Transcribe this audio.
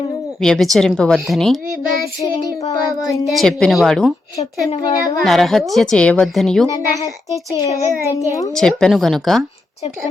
వ్యభిచరింపవద్దని చెప్పినవాడు నరహత్య చేయవద్దనియు నరహత్య చేయవద్దని చెప్పెను గనుక.